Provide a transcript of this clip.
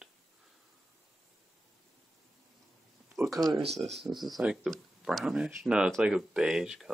What color is this? This is like the brownish? No, it's like a beige color.